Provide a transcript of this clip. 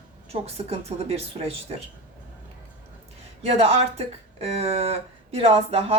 Çok sıkıntılı bir süreçtir. Ya da artık biraz daha